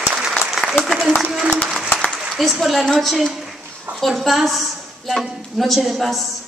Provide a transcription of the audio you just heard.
Esta canción es por la noche, por paz, la noche de paz.